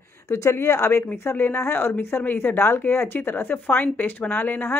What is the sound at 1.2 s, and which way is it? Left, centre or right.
Speech, left.